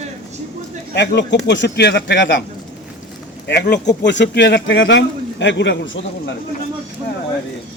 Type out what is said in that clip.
1,65,000 টাকা দাম, 1,65,000 টাকা দাম। এই গোটা গোটা সোজা করলাম।